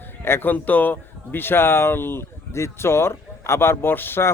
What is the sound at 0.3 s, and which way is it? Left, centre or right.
Speech, left.